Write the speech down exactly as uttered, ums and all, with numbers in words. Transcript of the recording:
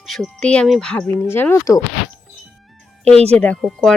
সত্যিই আমি ভাবিনি, জানো তো। এই যে দেখো।